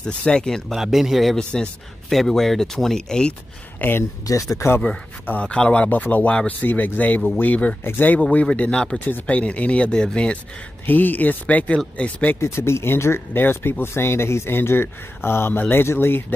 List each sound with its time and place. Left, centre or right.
0.0 s speech: centre
0.7 s speech: centre
1.3 s speech: centre
2.0 s speech: centre
3.8 s speech: left
4.6 s speech: left
5.4 s speech: left
5.9 s speech: left; by 8.9 s centre
9.0 s speech: left
10.9 s speech: left
12.4 s speech: left